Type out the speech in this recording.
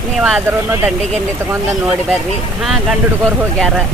ನೀವಾದ್ರೂ ದಂಡಿಗೆ ನಿಂತ್ಕೊಂಡು ನೋಡಿ ಬರ್ರಿ. ಗಂಡು ಹುಡುಗರು ಹೋಗ್ಯಾರ.